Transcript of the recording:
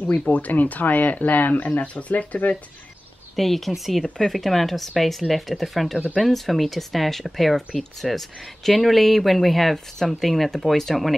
We bought an entire lamb and that's what's left of it. There you can see the perfect amount of space left at the front of the bins for me to stash a pair of pizzas. Generally, when we have something that the boys don't want to